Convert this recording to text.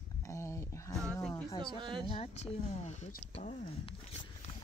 Hais, hais seb qhov no yog dab tsi, kuv tsis paub.